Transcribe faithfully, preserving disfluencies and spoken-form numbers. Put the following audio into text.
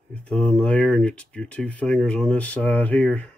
Your thumb there and your, your two fingers on this side here.